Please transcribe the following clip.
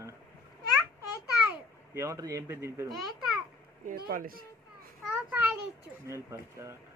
ఏమంటారు? ఏం పేరు దీని పేరు? Nail polish. Nail పాలిషా?